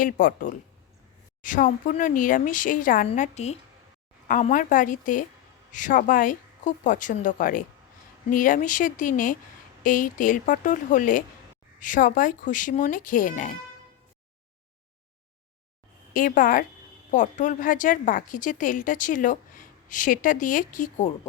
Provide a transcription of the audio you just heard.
পটল। সম্পূর্ণ নিরামিষ এই রান্নাটি আমার বাড়িতে সবাই খুব পছন্দ করে। নিরামিষের দিনে এই তেল পটল হলে সবাই খুশি মনে খেয়ে নেয়। এবার পটল ভাজার বাকি যে তেলটা ছিল সেটা দিয়ে কি করব।